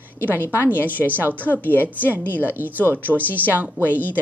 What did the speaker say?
108年，学校特别建立了一座卓溪乡唯一的。